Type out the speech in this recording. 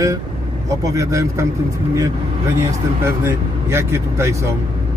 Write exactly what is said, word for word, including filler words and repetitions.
Opowiadałem w tamtym filmie, że nie jestem pewny, jakie tutaj są.